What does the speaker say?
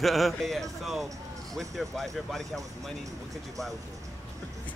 Yeah. So, with your body, if your body count was money, what could you buy with it?